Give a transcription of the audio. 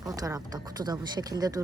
Fotoğrafta kutuda bu şekilde duruyor.